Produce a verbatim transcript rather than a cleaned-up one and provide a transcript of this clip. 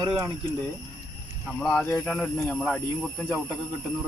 കാണിക്കുന്നുണ്ട്. നമ്മൾ ആദ്യമായിട്ടാണ് ഇടുന്നത്. നമ്മൾ അടിയും കുത്തും ചവിട്ടൊക്കെ കിട്ടുന്ന.